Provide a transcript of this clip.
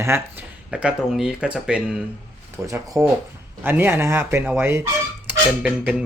นะฮะแล้วก็ตรงนี้ก็จะเป็นโถชักโครกอันเนี้ยนะฮะเป็นเอาไว้ เป็น